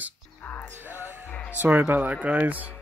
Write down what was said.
Sorry about that, guys.